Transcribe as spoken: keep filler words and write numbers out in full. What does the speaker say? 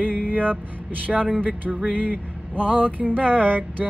Up, shouting victory, walking back down.